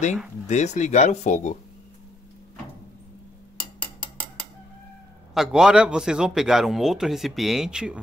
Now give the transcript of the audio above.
Desligar o fogo. Agora vocês vão pegar um outro recipiente,